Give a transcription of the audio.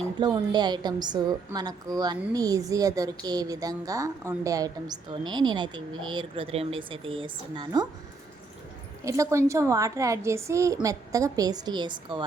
ఇంట్లో ఉండే ఐటమ్స్ మనకు అన్నీ ఈజీగా దొరికే విధంగా ఉండే ఐటమ్స్తోనే నేనైతే hair growth remedies అయితే చేస్తున్నాను. ఇట్లా కొంచెం వాటర్ యాడ్ చేసి మెత్తగా పేస్ట్ చేసుకోవాలి.